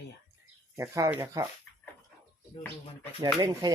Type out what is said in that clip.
อย่าเข้า อย่าเข้า ดู ดูมันไป อย่าเล่นขยะ